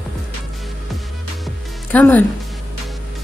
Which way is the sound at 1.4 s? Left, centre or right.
Centre.